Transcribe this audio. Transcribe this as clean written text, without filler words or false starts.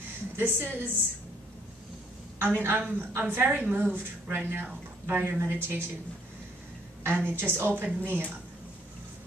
This is, I mean, I'm very moved right now by your meditation, and it just opened me up.